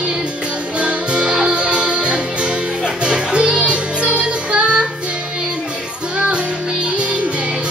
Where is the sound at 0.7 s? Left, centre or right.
Right.